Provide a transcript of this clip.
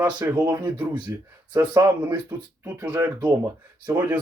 Наші головні друзі. Це сам ми тут вже як вдома. Сьогодні.